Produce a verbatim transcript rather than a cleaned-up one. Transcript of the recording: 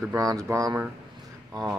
The Bronze Bomber. Um,